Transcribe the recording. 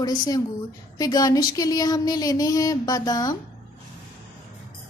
थोड़े से अंगूर। फिर गार्निश के लिए हमने लेने हैं बादाम।